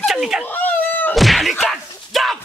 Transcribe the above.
चल निकल, निकल, जा।